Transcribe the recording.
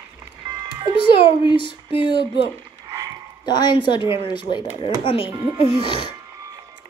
I'm sorry, Spear, but the Iron Sledgehammer is way better. I mean.